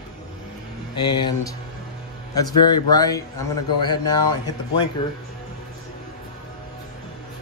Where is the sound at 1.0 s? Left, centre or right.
Centre.